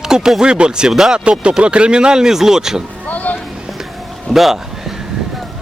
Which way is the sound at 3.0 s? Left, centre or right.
Left.